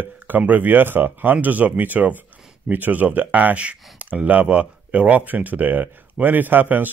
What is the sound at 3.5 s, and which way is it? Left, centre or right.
Speech, right.